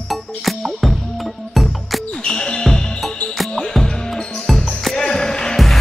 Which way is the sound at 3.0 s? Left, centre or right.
Centre.